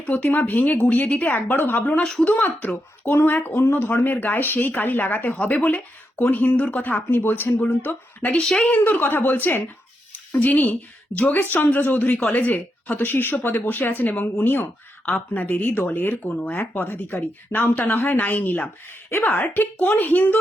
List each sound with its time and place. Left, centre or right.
0.0 s speech: left
3.4 s speech: left
5.4 s speech: left
6.8 s speech: left
8.4 s a woman's voice: centre
8.7 s speech: left
10.1 s a woman's voice: left
13.0 s speech: left
18.9 s speech: left